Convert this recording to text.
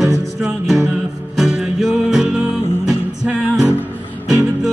Wasn't strong enough. Now you're alone in town, even though.